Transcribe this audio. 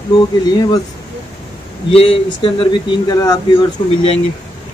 लोगों के लिए बस ये इसके अंदर भी 3 कलर आपके व्यूअर्स को मिल जाएंगे।